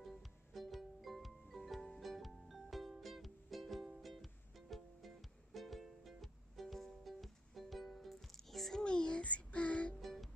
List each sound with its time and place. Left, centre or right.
0.0 s music: centre
8.8 s child singing: centre